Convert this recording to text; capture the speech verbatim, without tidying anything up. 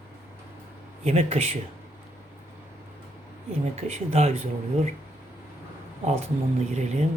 Yemek kaşığı. Yemek kaşığı daha güzel oluyor. Altından da girelim.